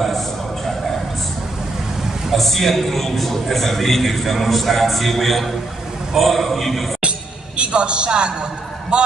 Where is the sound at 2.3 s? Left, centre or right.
Centre.